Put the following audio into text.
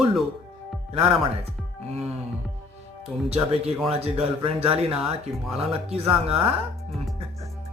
बोललो, नाना म्हणायचं, "तुमच्यापैकी कोणाची गर्लफ्रेंड झाली ना की मला नक्की सांगा."